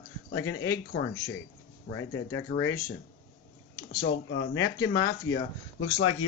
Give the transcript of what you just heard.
like an acorn shape, right? That decoration. So Napkin Maffia looks like he